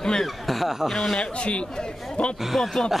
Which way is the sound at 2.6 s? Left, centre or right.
Centre.